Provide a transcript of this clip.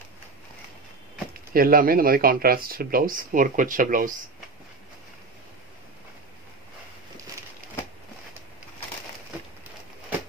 எல்லாமே இந்த மாதிரி contrast blouse, work வச்ச ப்ளவுஸ்.